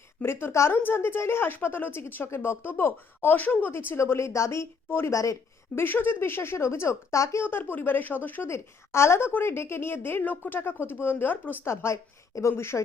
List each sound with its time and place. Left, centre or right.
0.2 s speech: left
5.1 s a woman's voice: left
5.7 s a woman's voice: left
7.4 s a woman's voice: left